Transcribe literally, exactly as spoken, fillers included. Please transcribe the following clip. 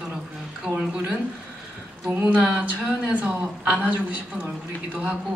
더라고요. 그 얼굴은 너무나 처연해서 안아주고 싶은 얼굴이기도 하고.